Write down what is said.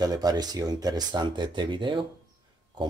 Le pareció interesante este video.